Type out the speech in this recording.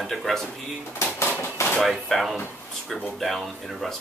Authentic recipe that I found scribbled down in a recipe.